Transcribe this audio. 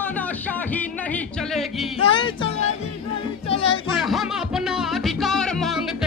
तानाशाही नहीं चलेगी, नहीं चलेगी, नहीं चलेगी। हम अपना अधिकार मांगते।